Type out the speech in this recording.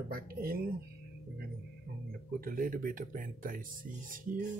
Back in. I'm going to put a little bit of anti-seize here.